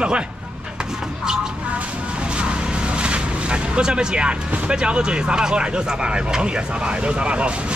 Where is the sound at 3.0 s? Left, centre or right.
Right.